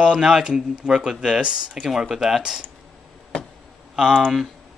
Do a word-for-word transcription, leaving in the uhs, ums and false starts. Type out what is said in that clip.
Well, now I can work with this. I can work with that. Um.